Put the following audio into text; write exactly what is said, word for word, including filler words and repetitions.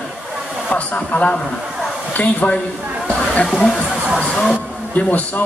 Passar a palavra, quem vai é com muita satisfação e emoção.